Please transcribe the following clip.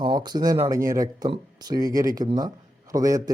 Oxygen അടങ്ങിയ രക്തം സ്വീകരിക്കുന്ന ഹൃദയത്തിന്റെ.